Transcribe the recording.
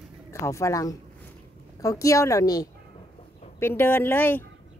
ข้าวฝรั่ง เขาเกี่ยวแล้วนี่ เป็นเดิ่นเลย